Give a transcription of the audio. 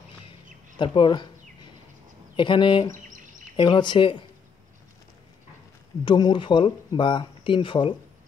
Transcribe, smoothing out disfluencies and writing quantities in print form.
তারপর এখানে এগুলো হচ্ছে ডুমুর ফল বা তিন ফল।